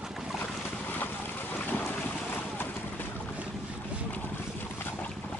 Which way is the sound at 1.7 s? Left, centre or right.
Left.